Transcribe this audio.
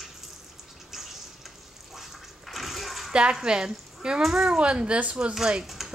Dakman, you remember when this was like